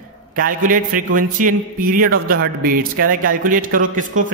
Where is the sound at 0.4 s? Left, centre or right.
Right.